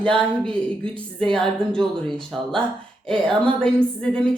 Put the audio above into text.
İlahi bir güç size yardımcı olur inşallah. Ama benim size demek